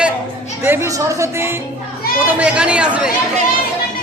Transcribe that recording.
দেবী সরস্বতী প্রথমে এখানেই আসবে।